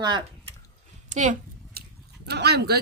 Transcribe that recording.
นี่ น้องอ้อยมันเกย